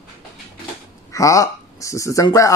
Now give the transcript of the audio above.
好，试试真怪啊。